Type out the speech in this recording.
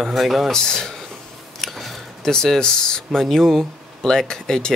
Hi guys, this is my new black ATX.